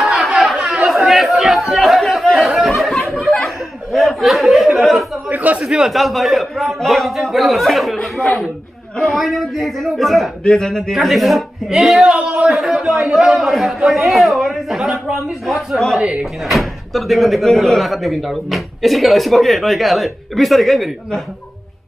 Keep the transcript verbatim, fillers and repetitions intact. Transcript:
Yes, yes, yes, yes. ए कसो थियो चाल पायो। ऐनामा देखेको छैन। दिएको छैन, दिएको छैन। ए ए हो रहेछ। तर प्रमिस गर्छु, मैले हेरेको थिइनँ। तर देख्दैन देख्दैन, आँखा देख्दैन टाढो। यसै केटा बके रहेका हाले बिस्तारै क्या फेरि।